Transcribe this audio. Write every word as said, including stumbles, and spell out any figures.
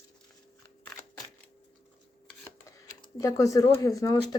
Для козирогів, знову ж таки,